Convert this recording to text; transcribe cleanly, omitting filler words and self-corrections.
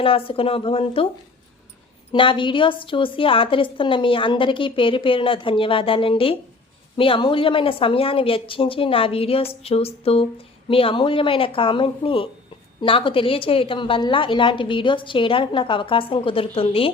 సుఖినో భవంతు. నా వీడియోస్ చూసి ఆదరిస్తున్న మీ అందరికీ పేరు పేరున ధన్యవాదాలండి. మీ అమూల్యమైన సమయాన్ని వెచ్చించి నా వీడియోస్ చూస్తూ మీ అమూల్యమైన కామెంట్ని నాకు తెలియచేయటం వల్ల ఇలాంటి వీడియోస్ చేయడానికి నాకు అవకాశం కుదురుతుంది.